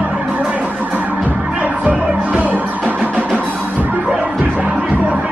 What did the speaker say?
And towards you. The crayfish out here.